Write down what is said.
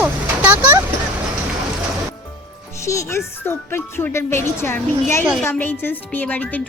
টাকা। She is super cute and very charming. যাই হোক, আমরা এই জাস্ট বিয়ে বাড়িতে।